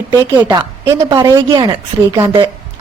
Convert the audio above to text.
വിട്ടേക്കേട്ടാ എന്ന് പറയുകയാണ് ശ്രീകാന്ത്.